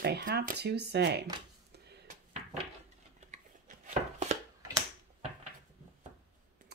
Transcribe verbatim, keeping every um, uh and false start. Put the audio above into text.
They have to say.